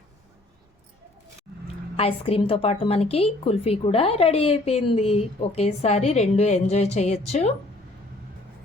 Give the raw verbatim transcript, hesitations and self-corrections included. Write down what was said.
Ice క్రీమ్తో పాటు మనకి కుల్ఫీ కూడా రెడీ అయిపోయింది. ఒకేసారి రెండు ఎంజాయ్ చేయొచ్చు.